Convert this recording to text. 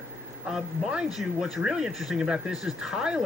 Mind you, what's really interesting about this is Thailand.